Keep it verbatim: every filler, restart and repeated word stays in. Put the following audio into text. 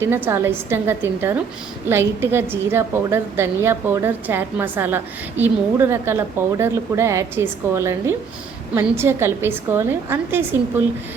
చాలా ఇష్టంగా తింటారు. లైట్గా జీరా పౌడర్, ధనియా పౌడర్, చాట్ మసాలా, ఈ మూడు రకాల పౌడర్లు కూడా యాడ్ చేసుకోవాలండి. మంచిగా కలిపేసుకోవాలి. అంతే, సింపుల్.